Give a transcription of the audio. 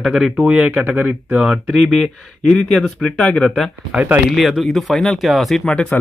Category 2A, category 3B, ಈ ರೀತಿ ಅದು ಸ್ಪ್ಲಿಟ್ ಆಗಿರುತ್ತೆ, ಆಯಿತಾ? ಇಲ್ಲಿ ಇದು final seat matrix.